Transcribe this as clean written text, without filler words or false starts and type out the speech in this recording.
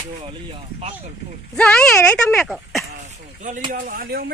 જો લઈ આ પાકલ ફૂલ. જો અહીંયા રહી તમે કહો. હા, જો લઈ હાલો, આ લેવા.